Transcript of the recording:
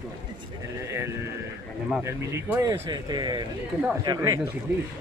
El milico es Ernesto.